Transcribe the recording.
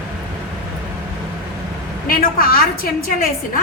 నేను ఒక 6 చెంచాలు వేసిన.